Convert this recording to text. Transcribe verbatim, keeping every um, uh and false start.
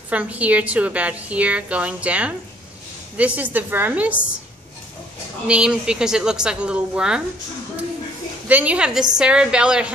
From here to about here going down. This is the vermis, named because it looks like a little worm. Then you have the cerebellar.